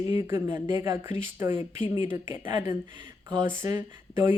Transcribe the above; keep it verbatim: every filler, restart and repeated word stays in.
읽으며 내가 그리스도의 비밀을 깨달은 것을 너희.